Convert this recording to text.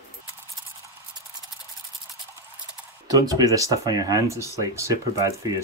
Don't spray this stuff on your hands, it's like super bad for you.